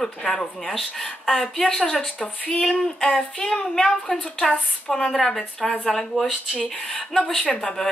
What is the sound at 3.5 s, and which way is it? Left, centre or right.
Speech, centre.